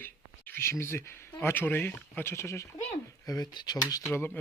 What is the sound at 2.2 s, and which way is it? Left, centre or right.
Speech, left.